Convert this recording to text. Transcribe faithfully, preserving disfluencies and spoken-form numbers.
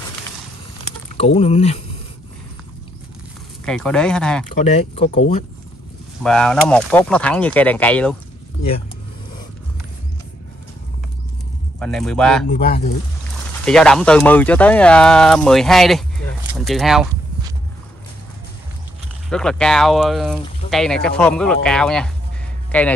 Củ nữa anh em. Cây có đế hết ha. Có đế, có củ hết. Và nó một cốt nó thẳng như cây đàn cày luôn. Dạ. Hoành này mười ba. mười ba rưỡi. Thì dao động từ mười cho tới uh, mười hai đi. Yeah. Mình trừ hao. Rất là cao, cây này cái form rất là cao nha. Cây này.